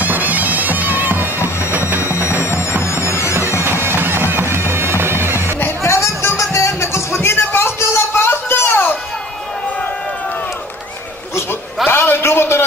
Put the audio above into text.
Не давам думата на господин Апостол Апостолов! Даваме думата на